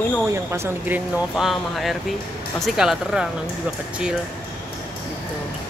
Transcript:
Yang pasang di Grand Innova sama HRV pasti kalah terang, namanya juga kecil gitu.